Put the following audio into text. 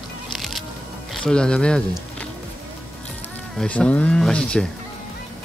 소주 한잔 해야지. 맛있어? 맛있지?